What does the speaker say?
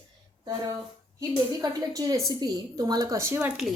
तर ही baby कटलेटची recipe तुम्हाला कशी वाटली?